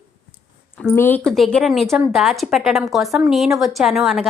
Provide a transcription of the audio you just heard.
మీకు దగ్గర నిజం దాచిపెట్టడం కోసం నేను వచ్చాను అనగా.